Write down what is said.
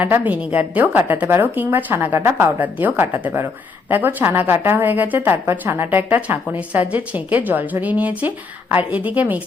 Vinegar দিয়েও কাটাতে পারো কিংবা ছানা কাটা পাউডার দিয়েও কাটাতে পারো। দেখো ছানা কাটা হয়ে গেছে। তারপর ছানাটা একটা ছাঁকুনির সাহায্যে ছেঁকে জল ঝরিয়ে নিয়েছি। আর এদিকে।